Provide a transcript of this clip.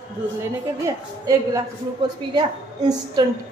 दूध लेने के लिए। एक गिलास ग्लूकोज पी लिया, इंस्टेंट।